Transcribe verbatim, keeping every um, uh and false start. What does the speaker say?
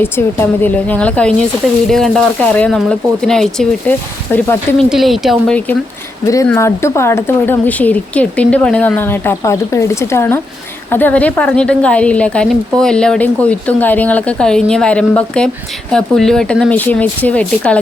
അഴിച്ച് വിട്ടാൽ മതിയല്ലോ. ഞങ്ങൾ കഴിഞ്ഞ ദിവസത്തെ വീഡിയോ കണ്ടവർക്ക് അറിയാം, നമ്മൾ പോത്തിനെ അഴിച്ച് വിട്ട് ഒരു പത്ത് മിനിറ്റ് ലേറ്റ് ആകുമ്പോഴേക്കും ഇവർ നടു പാടത്ത് പോയിട്ട് നമുക്ക് ശരിക്കും എട്ടിന്റെ പണി തന്നാണ് കേട്ടോ. അപ്പോൾ അത് പേടിച്ചിട്ടാണ്. അത് അവരെ പറഞ്ഞിട്ടും കാര്യമില്ല. കാരണം ഇപ്പോൾ എല്ലാവിടെയും കൊയ്ത്തും കാര്യങ്ങളൊക്കെ കഴിഞ്ഞ് വരമ്പൊക്കെ പുല്ല് വെട്ടുന്ന മെഷീൻ വെച്ച് വെട്ടിക്കളഞ്ഞ്.